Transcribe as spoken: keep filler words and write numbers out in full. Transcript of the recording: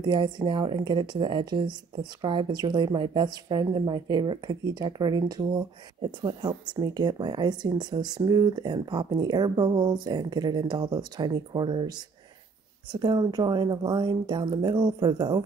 The icing out and get it to the edges. The scribe is really my best friend and my favorite cookie decorating tool. It's what helps me get my icing so smooth and pop any air bubbles and get it into all those tiny corners. So now I'm drawing a line down the middle for the